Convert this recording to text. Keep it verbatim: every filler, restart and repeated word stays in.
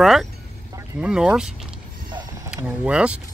Track, going north or west.